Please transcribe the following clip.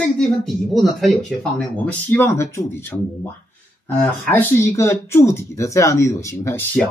这个地方底部呢，它有些放量，我们希望它筑底成功吧。还是一个筑底的这样的一种形态，小。